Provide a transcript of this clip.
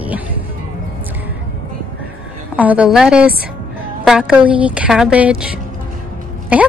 All the lettuce, broccoli, cabbage. They have